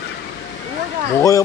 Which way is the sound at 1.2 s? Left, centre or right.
Centre.